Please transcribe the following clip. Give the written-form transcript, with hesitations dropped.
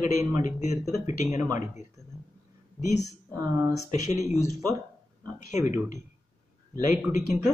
ಏನು ಮಾಡಿದ್ದಿರ್ತದೆ, ಫಿಟ್ಟಿಂಗನ್ನು ಮಾಡಿದ್ದಿರ್ತದೆ. These specially used for heavy duty. Light ಡ್ಯೂಟಿಗಿಂತ.